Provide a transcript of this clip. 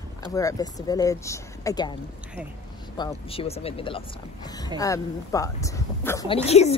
We're at Bicester Village again. Hey. Well, she wasn't with me the last time. Hey. But